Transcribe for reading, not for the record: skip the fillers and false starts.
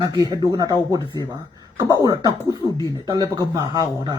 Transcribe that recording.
နာ်က့ဟဲဒိကနၣ်တၢ်အိၣ်ဖှိၣ်တသ့ဘၣ်. ကဘၣ်အိၣ်ဒီးတၢ်ခူသူၣ်ဒ်န့ၣ် တၢ်လၢပကမၤဟးဂီၤတၢ်.